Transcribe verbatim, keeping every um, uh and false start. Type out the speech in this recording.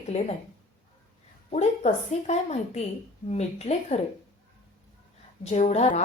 टिकले नाही. पुढे कसे काय माहिती, मिटले खरे. जेवढा.